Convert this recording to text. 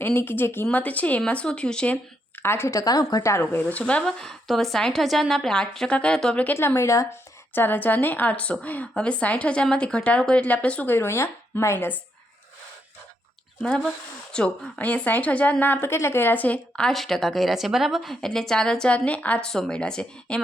એની જે કિંમત છે એમાં શું થયું છે? 8 ટકાનો ઘટાડો કર્યો છે, બરાબર? તો હવે 60,000ના આપણે 8% કર્યા તો આપણે કેટલા મળ્યા? 4800. હવે 60,000માંથી ઘટાડો કર્યો એટલે આપણે શું કર્યું અહીંયા? માઇનસ, બરાબર? જો અહીંયા 60,000ના આપણે કેટલા કર્યા છે? 8% કર્યા છે, બરાબર? એટલે 4800 મળ્યા છે. એમાં.